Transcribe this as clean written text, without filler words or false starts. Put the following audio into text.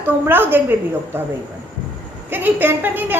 তোমরাও দেখবে বিরক্ত হবে এইবার। কেন এই প্যান প্যানি।